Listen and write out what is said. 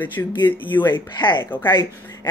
That you get you a pack, okay?